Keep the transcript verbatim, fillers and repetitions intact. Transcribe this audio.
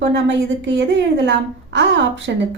இப்போ நம்ம இதுக்கு எதை எழுதலாம்? ஆ ஆப்ஷனுக்கு.